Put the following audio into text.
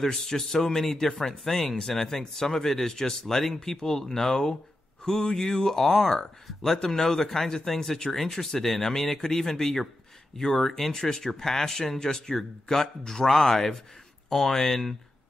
There's just so many different things. And I think some of it is just letting people know who you are. Let them know the kinds of things that you're interested in. I mean, it could even be your interest, your passion, just your gut drive on